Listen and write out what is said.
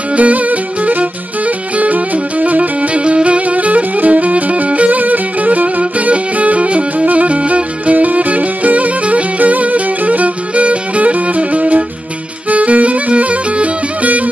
(no speech)